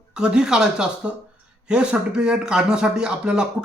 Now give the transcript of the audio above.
कधी काढायचं असतं? हे सर्टिफिकेट काढण्यासाठी आपल्याला कुठं